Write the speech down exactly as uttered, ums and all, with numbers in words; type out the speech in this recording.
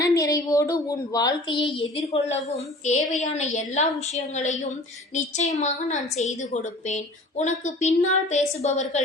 நிறைவோடு உன் வாழ்க்கையை எதிர்கொள்ளவும் தேவையான எல்லா விஷயங்களையும் நிச்சயமாக நான் செய்து கொடுப்பேன். உனக்கு பின்னால் பேசுபவர்கள்.